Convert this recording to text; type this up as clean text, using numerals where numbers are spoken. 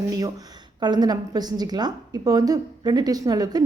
தண்ணியோ கலந்து நம்ம பிசைஞ்சிக்கலாம். இப்போ வந்து 2 டீஸ்பூன் அளவுக்கு.